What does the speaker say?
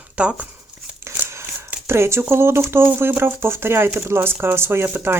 Так. Третю колоду, хто вибрав, повторяйте, будь ласка, своє питання.